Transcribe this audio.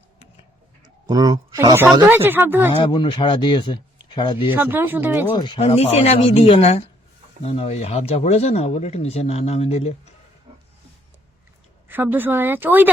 কোনো সাড়া পাওয়া যাচ্ছে? শব্দ হয়েছে, শব্দ হয়েছে। হ্যাঁ বনু, সাড়া দিয়েছে, সাড়া দিয়েছে। শব্দ আমি শুনতে পেয়েছি। ও, সাড়া পাওয়া নিচে নামিয়ে যাবে। দিও না। না না, ওই হাত যা পড়েছে না, ওগুলো একটু নিচে না নামিয়ে দিলে। শব্দ শোনা যাচ্ছে ওই।